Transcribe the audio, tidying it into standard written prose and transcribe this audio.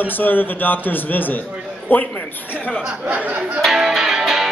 Some sort of a doctor's visit. Ointment.